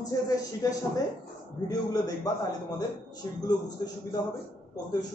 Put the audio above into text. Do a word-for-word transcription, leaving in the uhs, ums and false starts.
হচ্ছে যে শীটের সাথে ভিডিওগুলো দেখবা, তাহলে তোমাদের শীটগুলো বুঝতে সুবিধা হবে, পড়তে।